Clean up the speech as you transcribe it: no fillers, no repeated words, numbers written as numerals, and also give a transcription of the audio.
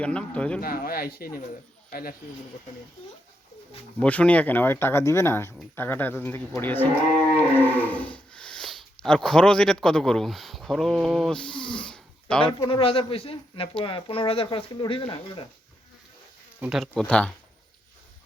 নাম তহিদুল? না, ওই আইসেই নেবে বাজার, কাইল আসবে বসে নিয়ে। বসুনিয়া কেন? ওই টাকা দিবে না? টাকাটা এতদিন থেকে পড়িয়েছে। আর খরচ এটা কত করবো খরচ তাও? 15,000 পয়সা না, 15,000 খরচ করলে উঠিবে না ওটা। ওটার কথা।